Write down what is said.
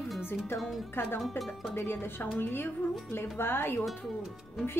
Então cada um poderia deixar um livro, levar e outro, enfim.